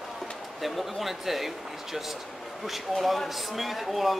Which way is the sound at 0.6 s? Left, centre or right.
Centre.